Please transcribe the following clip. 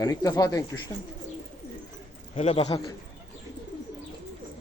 Ben ilk defa denk düştüm. Hele bakak.